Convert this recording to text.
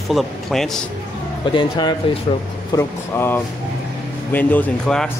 Full of plants, but the entire place full of windows and glass.